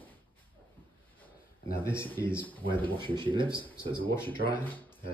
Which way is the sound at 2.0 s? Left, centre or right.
Centre.